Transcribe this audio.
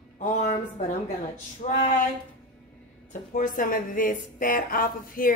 arms, but I'm gonna try to pour some of this fat off of here.